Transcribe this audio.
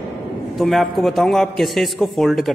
तो मैं आपको बताऊंगा आप कैसे इसको फोल्ड कर।